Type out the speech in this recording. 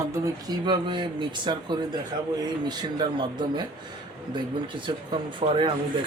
মাধ্যমে কিভাবে মিক্সার করে দেখাবো এই মেশিনটার মাধ্যমে। দেখবেন কিছুক্ষণ পরে আমি।